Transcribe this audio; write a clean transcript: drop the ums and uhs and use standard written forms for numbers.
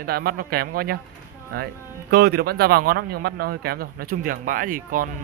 Hiện tại mắt nó kém quá nhá. Đấy, cơ thì nó vẫn ra vào ngon lắm nhưng mà mắt nó hơi kém rồi. Nói chung thì hàng bãi thì con.